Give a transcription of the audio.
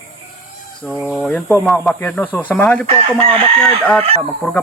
So, yun po mga backyard, no. So, samahan niyo po ako mga backyard at magpurga.